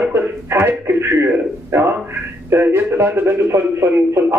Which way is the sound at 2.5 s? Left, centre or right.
Right.